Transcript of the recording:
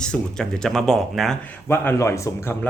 สูจน์กันเดี๋ยวจะมาบอกนะ ว่าอร่อยสมคำ